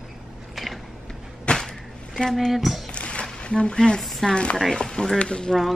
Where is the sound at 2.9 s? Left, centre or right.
Left.